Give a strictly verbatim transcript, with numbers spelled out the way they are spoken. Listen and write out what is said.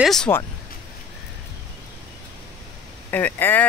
This one. And